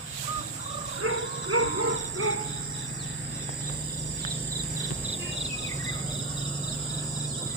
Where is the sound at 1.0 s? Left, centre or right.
Right.